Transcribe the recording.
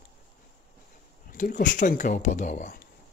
Tylko szczęka opadała.